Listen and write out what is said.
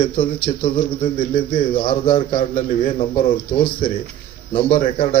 ಅಂತಂದ್ರೆ ಚಿತ್ರದುರ್ಗದಿಂದ ಇಲ್ಲಿಂದ ಆಧಾರ್ ಕಾರ್ಡ್ನಲ್ಲಿ ಏನು ನಂಬರ್ ಅವ್ರು ತೋರಿಸ್ತೀರಿ, ನಂಬರ್ ರೆಕಾರ್ಡ್.